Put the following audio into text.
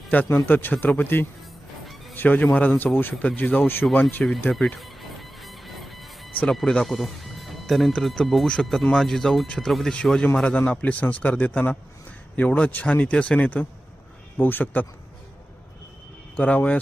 त्याचनंतर छत्रपती शिवाजी महाराजांचं बघू शकतात, जिजाऊ शिवबांचे विद्यापीठ. चला, पुढे दाखवतो. त्यानंतर इथं बघू शकतात, मा जिजाऊ छत्रपती शिवाजी महाराजांना आपले संस्कार देताना. एवढं छान इतिहास आहे ना इथं, बघू शकतात. करावया.